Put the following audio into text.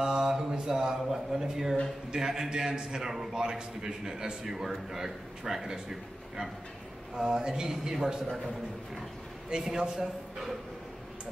Who is, what, one of your... Dan's head of robotics division at SU, or track at SU. Yeah. And he works at our company. Yeah. Anything else, Seth?